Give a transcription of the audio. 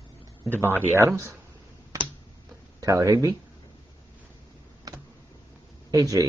Davante Adams, Tyler Higbee, A.J.